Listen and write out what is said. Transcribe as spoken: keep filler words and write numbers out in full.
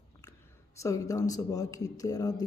संविधान सभा की तेरह।